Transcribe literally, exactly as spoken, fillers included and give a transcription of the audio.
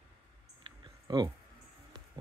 Oh.